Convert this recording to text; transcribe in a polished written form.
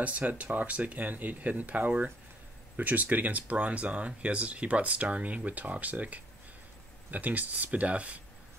Had Toxic and 8 Hidden Power, which was good against Bronzong. He brought Starmie with Toxic. I think Spadef.